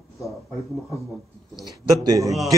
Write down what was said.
ったパイプの数なんて言ったら。だって。